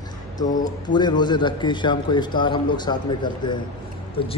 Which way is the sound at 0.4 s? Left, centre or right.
Centre.